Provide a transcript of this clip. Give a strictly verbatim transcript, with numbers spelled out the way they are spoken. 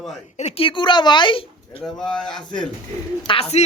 ভাই। এটা কি গুড়া ভাই? এটা ভাই আসিল। আসি।